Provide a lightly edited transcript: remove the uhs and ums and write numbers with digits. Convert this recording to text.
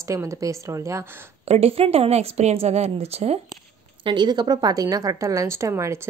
Time வந்து பேசுகிறோம் இல்லையா, ஒரு டிஃப்ரெண்ட்டான எக்ஸ்பீரியன்ஸாக தான் இருந்துச்சு. அண்ட் இதுக்கப்புறம் பார்த்தீங்கன்னா கரெக்டாக லன்ச் டைம் ஆயிடுச்சு.